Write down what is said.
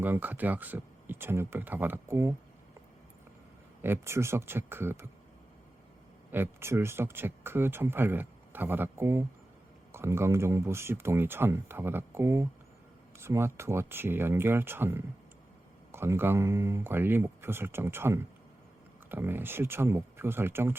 건강카드 학습 2600 다 받았고, 앱 출석 체크 1800 다 받았고, 건강정보 수집 동의 1000 다 받았고, 스마트워치 연결 1000, 건강관리 목표 설정 1000, 그 다음에 실천 목표 설정.